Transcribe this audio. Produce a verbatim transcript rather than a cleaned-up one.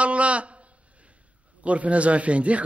Allah. Qurpinaz hanımefendi.